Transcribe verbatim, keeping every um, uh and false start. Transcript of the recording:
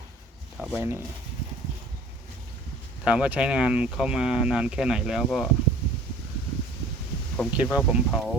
ทับไว้นี่ ถามว่าใช้งานเข้ามานานแค่ไหนแล้วก็ ผมคิดว่าผมเผา